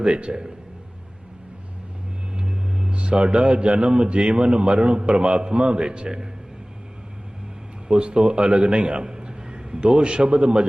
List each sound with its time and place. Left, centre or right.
0.0 s a man's voice: right
2.3 s vehicle: right
2.9 s a man's voice: right
7.9 s a man's voice: right